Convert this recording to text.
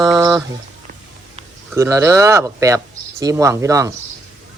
อ ขึ้นแล้วเด้อบักแปบสีม่วงพี่น้อง